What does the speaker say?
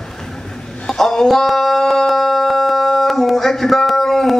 الله أكبر.